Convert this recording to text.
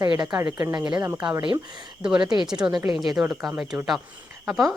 സൈഡൊക്കെ അഴുക്കുണ്ടെങ്കിൽ നമുക്ക് അവിടെയും ഇതുപോലെ തേച്ചിട്ടൊന്ന് ക്ലീൻ ചെയ്ത് കൊടുക്കാൻ പറ്റും കേട്ടോ. അപ്പോൾ